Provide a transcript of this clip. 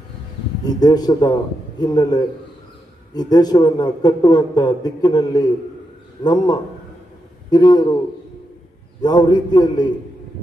ಈ ದೇಶದ ಹಿನ್ನೆಲೆ, ಈ ದೇಶವನ್ನು ಕಟ್ಟುವಂಥ ದಿಕ್ಕಿನಲ್ಲಿ ನಮ್ಮ ಹಿರಿಯರು ಯಾವ ರೀತಿಯಲ್ಲಿ.